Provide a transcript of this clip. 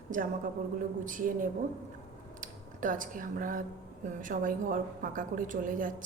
জামা কাপড়গুলো গুছিয়ে নেব। তো আজকে আমরা সবাই ঘর ফাঁকা করে চলে যাচ্ছি।